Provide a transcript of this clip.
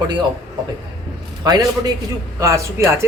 Plotting অপেক্ষা। Final প্লটিংয়ে কিছু কারচুপি আছে।